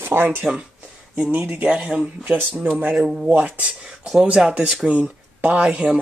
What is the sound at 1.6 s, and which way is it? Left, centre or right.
Speech, right.